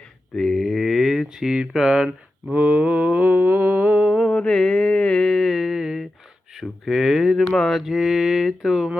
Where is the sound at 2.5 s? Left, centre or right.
Right.